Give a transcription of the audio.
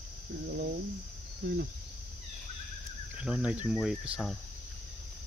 ឡូនេះ ឡូនៅជាមួយកសល។